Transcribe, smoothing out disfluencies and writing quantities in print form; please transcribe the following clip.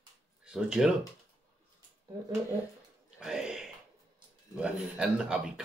Så jello. Ej, hvad fanden har vi?